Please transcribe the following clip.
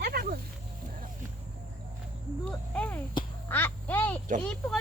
চল।